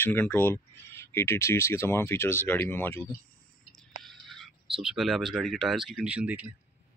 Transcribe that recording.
Control, heated seats, ये तमाम features इस गाड़ी में मौजूद हैं। सबसे पहले आप इस गाड़ी के टायर्स की कंडीशन देख लें।